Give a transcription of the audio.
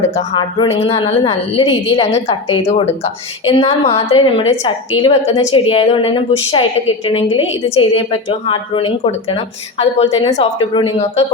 കൊടുക്കുക. Hard pruning എന്ന് പറഞ്ഞാൽ നല്ല രീതിയിൽ അങ്ങ് കട്ട് ചെയ്ത് കൊടുക്കുക. എന്നാൽ മാത്രമേ നമ്മുടെ ചട്ടിയിൽ വെക്കുന്ന ചെടിയായതുകൊണ്ട് തന്നെ ബുഷായിട്ട് കിട്ടണമെങ്കിൽ ഇത് ചെയ്തേ പറ്റൂ. ഹാർഡ് പ്രൂണിങ് കൊടുക്കണം. അതുപോലെ തന്നെ സോഫ്റ്റ് പ്രൂണിങ് ഒക്കെ.